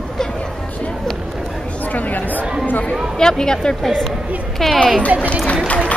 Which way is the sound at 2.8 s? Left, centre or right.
Centre.